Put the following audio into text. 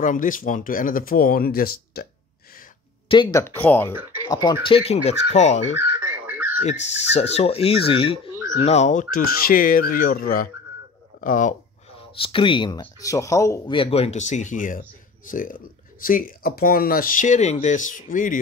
From this phone to another phone, just take that call. Upon taking that call, it's so easy now to share your screen. So how we are going to see here? See upon sharing this video.